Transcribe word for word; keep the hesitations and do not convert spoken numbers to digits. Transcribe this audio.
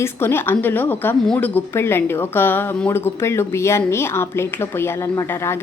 తీసుకొని అందులో ఒక మూడు గుప్పెళ్ళు అండి, ఒక మూడు గుప్పెళ్ళు బియ్యాన్ని ఆ ప్లేట్లో పోయాలన్నమాట. రాగి.